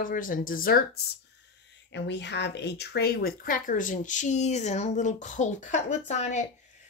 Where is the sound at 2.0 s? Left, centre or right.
Left.